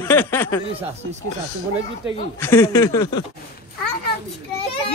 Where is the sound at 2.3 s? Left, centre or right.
Centre.